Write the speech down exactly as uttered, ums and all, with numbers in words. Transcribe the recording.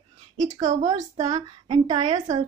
It covers the entire surface.